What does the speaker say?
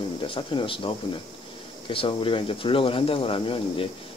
Saphenous nerve는. 그래서 우리가 이제 블럭을 한다고 하면 이제